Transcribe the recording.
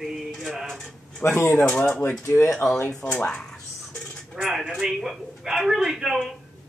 Well, you know what? We'll do it only for laughs. Right. I mean, I really don't.